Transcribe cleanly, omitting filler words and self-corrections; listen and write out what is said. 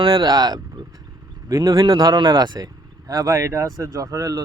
ভিন্ন ভিন্ন ধরনের আছে। হ্যাঁ ভাই, এটা হচ্ছে যশোরের।